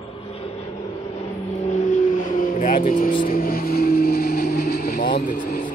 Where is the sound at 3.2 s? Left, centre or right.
Left.